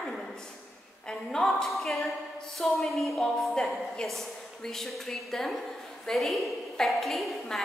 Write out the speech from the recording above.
Animals and not kill so many of them. Yes, we should treat them very petly.